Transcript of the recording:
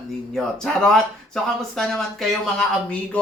Ninyo. Charot! So, kamusta naman kayo, mga amigo?